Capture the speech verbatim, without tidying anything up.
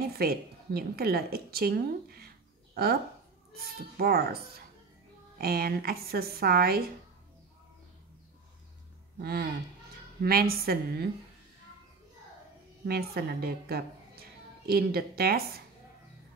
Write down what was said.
Benefit, những cái lợi ích chính of sports and exercise. À, mention mention là đề cập, in the text.